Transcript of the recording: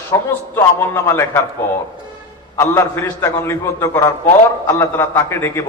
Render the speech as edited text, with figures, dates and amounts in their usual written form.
সমস্ত আমলনামা লেখার পর, আল্লাহর ফেরেশতাগণ লিপিবদ্ধ করার পর আল্লাহ তাআলা তাকে ডেকে।